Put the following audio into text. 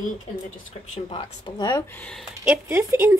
Link in the description box below. If this ends